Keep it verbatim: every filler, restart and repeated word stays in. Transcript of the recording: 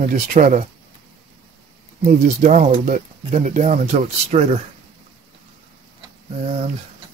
I just try to move this down a little bit, bend it down until it's straighter. And